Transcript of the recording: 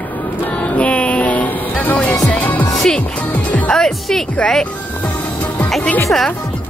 Yay. I don't know what you're saying. Chic. Oh, it's chic, right? I think so.